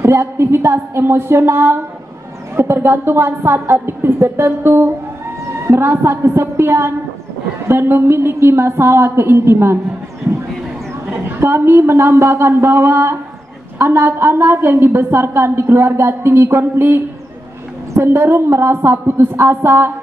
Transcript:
Reaktivitas emosional, ketergantungan zat adiktif tertentu, merasa kesepian, dan memiliki masalah keintiman. Kami menambahkan bahwa anak-anak yang dibesarkan di keluarga tinggi konflik cenderung merasa putus asa.